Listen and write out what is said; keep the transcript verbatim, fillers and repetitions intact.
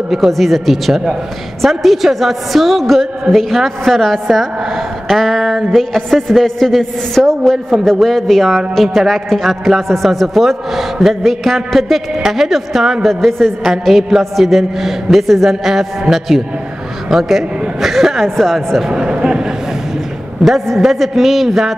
Because he's a teacher. Yeah. Some teachers are so good, they have farasa, and they assess their students so well from the way they are interacting at class and so on and so forth, that they can predict ahead of time that this is an A plus student, this is an F, not you. Okay? And so on and so forth. Does, does it mean that